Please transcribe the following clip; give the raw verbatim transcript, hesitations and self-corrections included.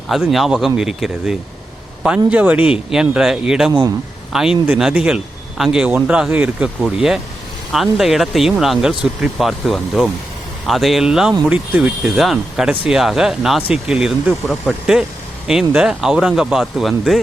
அது ஞாபகம் இருக்கிறது. பஞ்சவடி என்ற இடமும் ஐந்து நதிகள் அங்கே ஒன்றாக இருக்கக்கூடிய அந்த இடத்தையும் நாங்கள் சுற்றி பார்த்து வந்தோம். அதையெல்லாம் முடித்து விட்டு தான் கடைசியாக நாசிக்கில் இருந்து புறப்பட்டு இந்த அவுரங்காபாத் வந்து.